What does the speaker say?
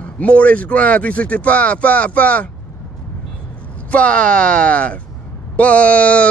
Motivation Grind 365, 5, 5, 5. Buzz.